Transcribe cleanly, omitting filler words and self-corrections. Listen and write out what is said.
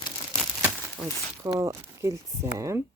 Ось кільце.